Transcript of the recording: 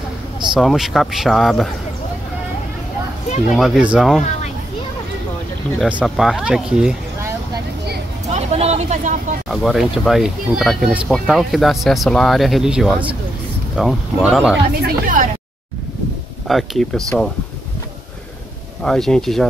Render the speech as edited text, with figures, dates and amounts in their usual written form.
Somos capixaba. E uma visão dessa parte aqui. Agora a gente vai entrar aqui nesse portal que dá acesso lá à área religiosa. Então, bora lá. Aqui, pessoal, a gente já